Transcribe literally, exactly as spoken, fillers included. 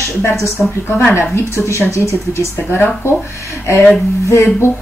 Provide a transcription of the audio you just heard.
Bardzo skomplikowana. W lipcu tysiąc dziewięćset dwudziestego roku wybuchł